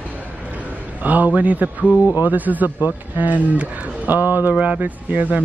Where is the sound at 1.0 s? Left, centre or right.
Right.